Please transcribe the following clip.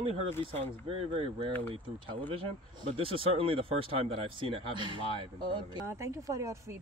Only heard of these songs very, very rarely through television, but this is certainly the first time that I've seen it happen live in front of me. Thank you for your feedback.